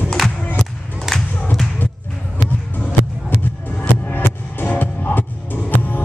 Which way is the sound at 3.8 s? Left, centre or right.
Left.